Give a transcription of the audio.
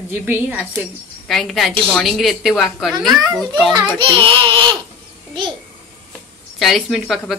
ଯିବି ଆସେ, କାହିଁକିନା ଆଜି ମର୍ଣ୍ଣିଂରେ ଏତେ ୱାକ୍ କରିନି, ବହୁତ କମ୍ କରିଥିଲି, 40 ମିନିଟ୍ ପାଖାପାଖି।